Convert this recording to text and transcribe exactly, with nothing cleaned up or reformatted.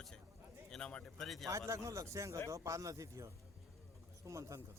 છે. એના માટે ફરીથી આભાર પાંચ લાખનો માનું છું. લક્ષ્યાંક હતો, પાર નથી થયો, શું મંથન કરશો?